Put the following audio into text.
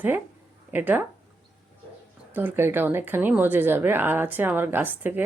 এটা তরকারিটা অনেকখানি মজে যাবে। আর আছে আমার গাছ থেকে।